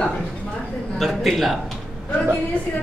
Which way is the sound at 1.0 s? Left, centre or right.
Centre.